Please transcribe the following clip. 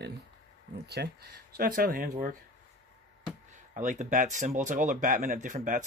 Okay, so that's how the hands work. I like the bat symbol. It's like all the Batmen have different bat